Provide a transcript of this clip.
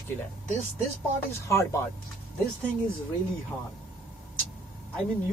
है। This part is hard part. This thing is really hard. I mean, you.